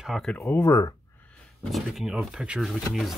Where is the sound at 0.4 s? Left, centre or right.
Left.